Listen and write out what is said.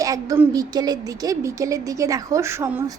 একদম বিকেলের দিকে দেখো সমস্ত।